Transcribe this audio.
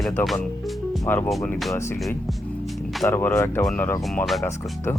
তখন মার বকুনি তো আসছিলই, কিন্তু তারপরেও একটা অন্যরকম মজা কাজ করতো।